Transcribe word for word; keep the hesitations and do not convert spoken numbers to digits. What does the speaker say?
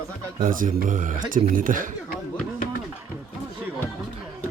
아주 멋집니다.